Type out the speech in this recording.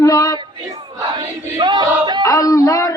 আল্লাহর।